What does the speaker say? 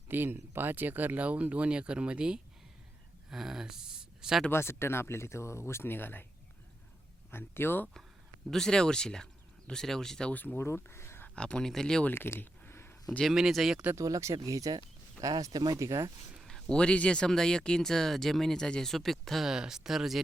3-5 acre लावून 2 एकरमध्ये 60-62 ton आपल्याला इथं ऊस निघाला आहे. आणि तो दुसऱ्या वर्षीचा ऊस मोडून आपण इथं लेवल केली. जमिनीचं एक तत्व लक्षात घ्यायचं काय असतं माहिती का? वरी जे समजा 1 इंच जमिनीचा जे सुपीक स्तर जे.